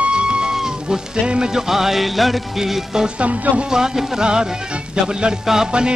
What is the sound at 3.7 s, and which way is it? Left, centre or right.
Music, centre.